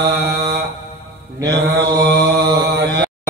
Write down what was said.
Namo.